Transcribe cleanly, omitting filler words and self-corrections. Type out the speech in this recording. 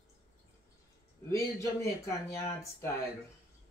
Real Jamaican yard style.